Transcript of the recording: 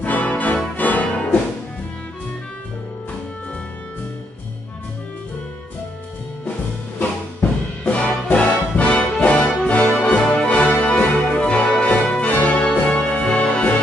(no speech)